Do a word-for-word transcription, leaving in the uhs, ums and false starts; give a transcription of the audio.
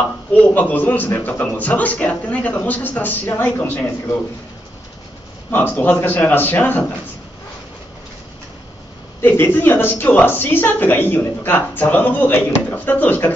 を、まあ、ご存知の方も Java しかやってない方もしかしたら知らないかもしれないですけど、まあちょっとお恥ずかしながら知らなかったんですよ。で、別に私今日は C シャープがいいよねとか Java の方がいいよねとかふたつを比較。